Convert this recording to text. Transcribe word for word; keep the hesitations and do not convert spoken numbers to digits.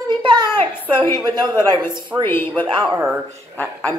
Be back. So he would know that I was free without her. I, I'm